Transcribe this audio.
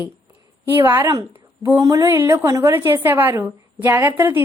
ఈ వారం భూములు, ఇళ్లు కొనుగోలు చేసేవారు జాగ్రత్తలు.